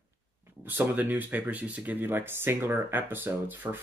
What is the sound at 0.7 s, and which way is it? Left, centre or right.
Speech, right.